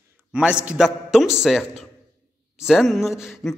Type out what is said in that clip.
mas que dá tão certo. Certo?